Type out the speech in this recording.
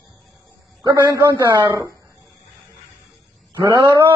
Kowe pengen konser? Juara loro.